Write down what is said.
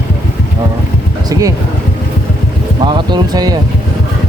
Oo. Sige. Makakatulong sa'yo yan.